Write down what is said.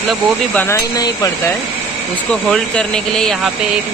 मतलब वो भी बनाना ही पड़ता है। उसको होल्ड करने के लिए यहाँ पे एक।